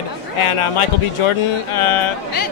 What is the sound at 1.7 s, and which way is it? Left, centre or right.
Speech, left.